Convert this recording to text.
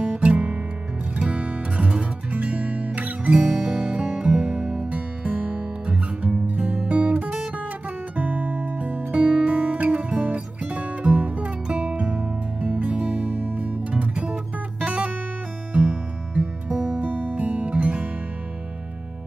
(no speech)